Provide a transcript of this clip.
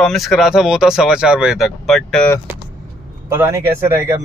Promise करा था वो था 4:15 बजे तक, बट पता नहीं कैसे रह गया।